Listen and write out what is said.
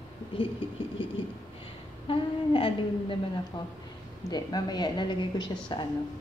Ah, naaliw na naman ako. Hindi, mamaya lalagay ko siya sa ano.